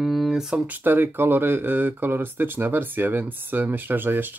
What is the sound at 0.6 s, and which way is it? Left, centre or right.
Speech, right.